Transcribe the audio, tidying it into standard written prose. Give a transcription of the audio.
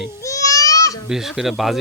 বিশেষ করে বাজি।